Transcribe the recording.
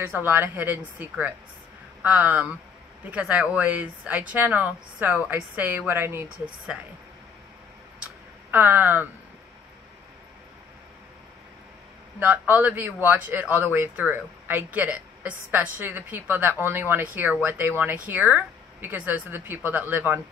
There's a lot of hidden secrets. Because I channel, so I say what I need to say. Not all of you watch it all the way through. I get it. Especially the people that only want to hear what they want to hear, because those are the people that live on